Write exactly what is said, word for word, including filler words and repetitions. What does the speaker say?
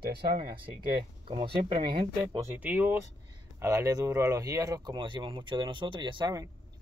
Ustedes saben, así que como siempre, mi gente, positivos, a darle duro a los hierros, como decimos muchos de nosotros, ya saben.